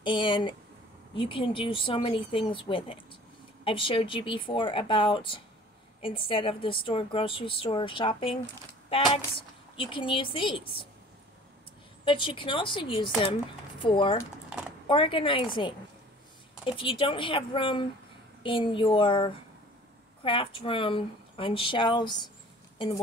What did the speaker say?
And you can do so many things with it. I've showed you before about instead of the grocery store shopping bags, you can use these. But you can also use them for organizing. If you don't have room in your craft room on shelves and